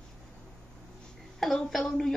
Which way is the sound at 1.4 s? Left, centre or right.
Centre.